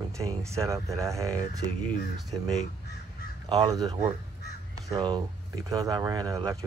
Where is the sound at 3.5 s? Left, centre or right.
Centre.